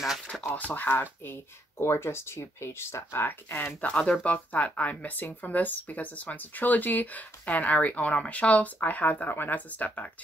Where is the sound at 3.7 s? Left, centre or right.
Centre.